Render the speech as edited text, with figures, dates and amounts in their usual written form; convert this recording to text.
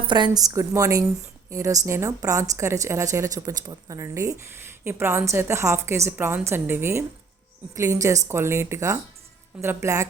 Friends, good morning. ఈరోజు నేను prawns curry ఎలా చేయాలో చూపించబోతున్నానండి. ఈ ప్రాన్స్ అయితే half KG prawns అండి. ఇవి క్లీన్ చేసుకోవాలి నీట్గా. అందులో బ్లాక్